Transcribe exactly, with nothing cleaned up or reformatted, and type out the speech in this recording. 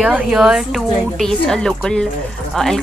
We are here to taste a local uh,